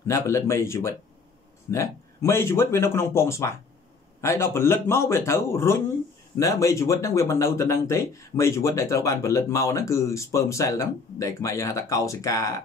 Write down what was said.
ណា ផលិតមេជីវិតណា។ មេជីវិតវានៅក្នុងពងស្វា ហើយដល់ផលិតមកវាត្រូវរុញណា មេជីវិតហ្នឹងវាមិននៅទៅនឹងទេ។ មេជីវិតដែលត្រូវបានផលិតមកហ្នឹងគឺ sperm cell ហ្នឹង ដែលខ្មែរយើងហៅថាកោសិកា។